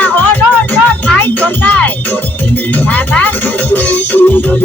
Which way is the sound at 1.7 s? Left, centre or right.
Left.